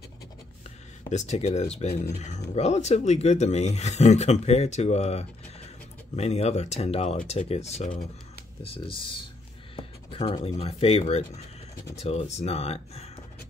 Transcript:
This ticket has been relatively good to me compared to many other $10 tickets, so this is currently my favorite until it's not.